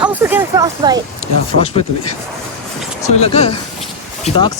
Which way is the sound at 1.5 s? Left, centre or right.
Right.